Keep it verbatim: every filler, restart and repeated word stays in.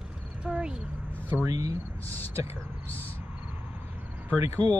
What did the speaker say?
Three. Three stickers. Pretty cool.